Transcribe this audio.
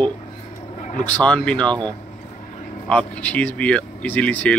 नुकसान भी ना हो, आपकी चीज़ भी इजीली सेल।